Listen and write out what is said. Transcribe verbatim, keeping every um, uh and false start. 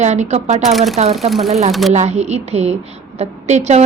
आणि कपाट आवरता आवरता मला लागलेला आहे इथे. आता त्याच्यावर.